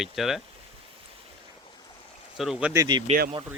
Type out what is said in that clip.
અત્યારે શરૂ કરી દીધી બે મોટર.